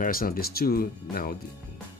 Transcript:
Comparison of these two, now.